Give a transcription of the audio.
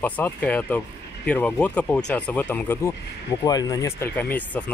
Посадка это первогодка, получается, в этом году, буквально несколько месяцев.